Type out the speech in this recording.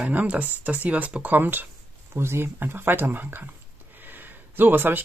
Ne? Dass sie was bekommt, wo sie einfach weitermachen kann. So, was habe ich